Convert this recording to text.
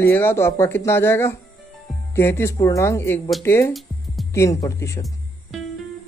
तो आपका कितना आ जाएगा 33.1/3%।